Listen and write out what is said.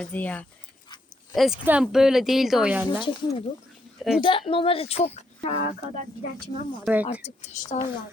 Ya. Eskiden böyle değildi o yerler. Çekmiyorduk. Evet. Burada normalde çok kadar giden çimen var. Evet. Artık taşlar var.